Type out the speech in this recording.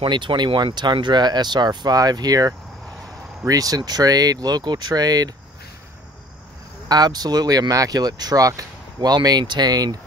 2021 Tundra SR5 here. Recent trade, local trade. Absolutely immaculate truck, well maintained.